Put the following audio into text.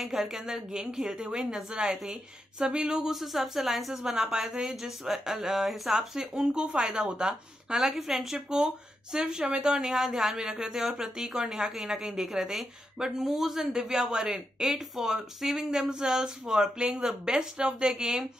घर के अंदर गेम खेलते हुए नजर आए थे। सभी लोग उस हिसाब से अलायंसेस बना पाए थे जिस हिसाब से उनको फायदा होता। हालांकि फ्रेंडशिप को सिर्फ शमिता और नेहा ध्यान में रख रहे थे और प्रतीक और नेहा कहीं ना कहीं देख रहे थे, but Moose and Divya were in it for saving themselves, for playing the best of their game.